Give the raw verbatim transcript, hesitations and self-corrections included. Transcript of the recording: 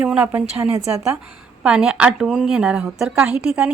घेऊन आपण छान ह्याचं आता पाणी आटवून घेणार आहोत. तर काही ठिकाणी.